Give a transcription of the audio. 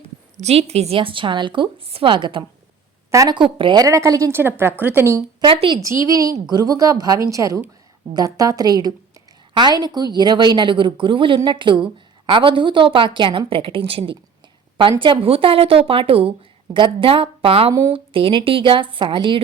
జీత్ విజయాస్ ఛానల్కు స్వాగతం. తనకు ప్రేరణ కలిగించిన ప్రకృతిని, ప్రతి జీవిని గురువుగా భావించారు దత్తాత్రేయుడు. ఆయనకు 24 గురువులున్నట్లు అవధూతోపాఖ్యానం ప్రకటించింది. పంచభూతాలతో పాటు గద్ద, పాము, తేనెటీగ, సాలీడు.